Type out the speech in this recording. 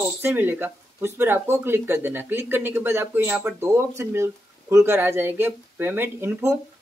Option मिलेगा, उस पर आपको क्लिक कर देना। क्लिक करने के बाद आपको यहाँ पर दो ऑप्शन खुलकर आ जाएंगे, पेमेंट इन्फो।